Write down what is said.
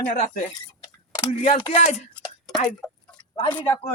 আছে তুই রিয়ালতি আজ আজ লাভিটা।